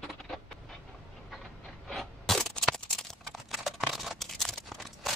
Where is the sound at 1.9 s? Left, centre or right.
Centre.